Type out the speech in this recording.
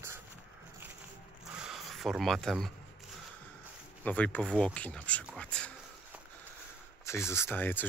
Formatem nowej powłoki na przykład. Coś zostaje, coś.